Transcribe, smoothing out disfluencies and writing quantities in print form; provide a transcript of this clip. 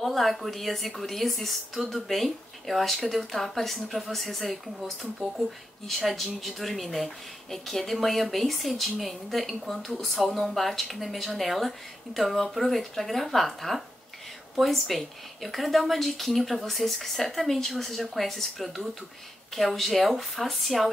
Olá, gurias e gurizes, tudo bem? Eu acho que eu devo estar aparecendo pra vocês aí com o rosto um pouco inchadinho de dormir, né? É que é de manhã bem cedinho ainda, enquanto o sol não bate aqui na minha janela, então eu aproveito pra gravar, tá? Pois bem, eu quero dar uma diquinha pra vocês que certamente você já conhece esse produto, que é o gel facial.